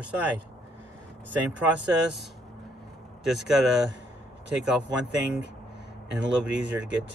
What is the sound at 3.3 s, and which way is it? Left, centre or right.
Speech, centre.